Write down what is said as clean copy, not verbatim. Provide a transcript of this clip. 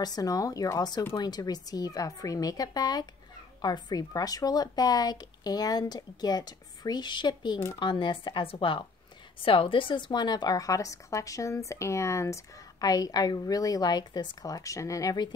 Arsenal, you're also going to receive a free makeup bag, our free brush Rollup bag, and get free shipping on this as well. So this is one of our hottest collections, and I really like this collection, and everything.